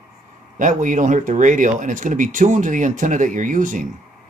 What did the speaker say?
That way you don't hurt the radio, and it's going to be tuned to the antenna that you're using.